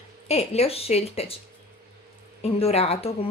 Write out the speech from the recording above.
E le ho scelte in dorato.